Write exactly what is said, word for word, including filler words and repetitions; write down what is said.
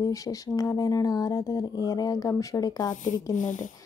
വിശേഷങ്ങൾ അറിയാനാണ് ആരാധകർ ഏറെ ആകാംക്ഷയോടെ കാത്തിരിക്കുന്നത്.